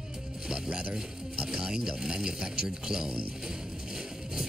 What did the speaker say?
but rather a kind of manufactured clone.